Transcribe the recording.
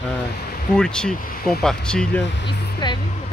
Curte, compartilha. E se inscreve no